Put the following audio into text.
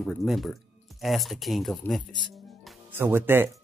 Remembered as the King of Memphis. So with that,